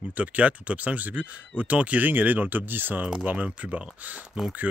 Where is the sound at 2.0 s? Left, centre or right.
Right.